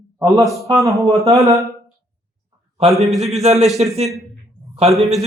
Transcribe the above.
Allah Subhanahu ve Teala kalbimizi güzelleştirsin. Kalbimizi